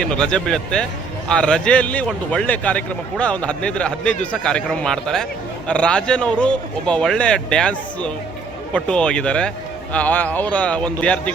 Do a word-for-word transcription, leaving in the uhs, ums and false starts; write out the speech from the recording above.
ಏನು ರಜೆ ಬೀಳುತ್ತೆ, ಆ ರಜೆಯಲ್ಲಿ ಒಂದು ಒಳ್ಳೆ ಕಾರ್ಯಕ್ರಮ ಕೂಡ ಒಂದು ಹದಿನೈದು ಹದಿನೈದು ದಿವಸ ಕಾರ್ಯಕ್ರಮ ಮಾಡ್ತಾರೆ. ರಾಜನ್ ಅವರು ಒಬ್ಬ ಒಳ್ಳೆ ಡ್ಯಾನ್ಸ್ ಪಟು ಆಗಿದ್ದಾರೆ. ಆ- ಅವರ ಒಂದು ವಿದ್ಯಾರ್ಥಿಗಳು.